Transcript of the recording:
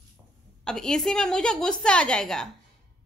अब इसी में मुझे गुस्सा आ जाएगा।